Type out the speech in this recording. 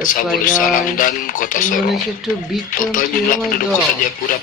Subulussalam, dan Kota Sorong. Total jumlah penduduk Kota Jayapura.